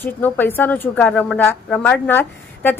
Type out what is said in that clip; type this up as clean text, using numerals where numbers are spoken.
પૈસાનો જુગાર રમાડનાર તથા.